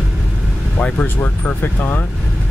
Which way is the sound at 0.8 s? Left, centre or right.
Centre.